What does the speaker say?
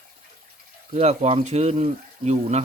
เพื่อความชื้นอยู่นะ